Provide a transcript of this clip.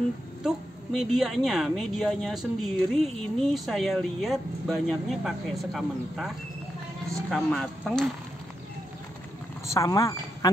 Untuk medianya sendiri ini saya lihat banyaknya pakai sekam mentah, sekam mateng, sama